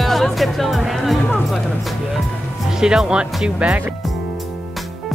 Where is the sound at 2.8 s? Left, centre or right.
Centre.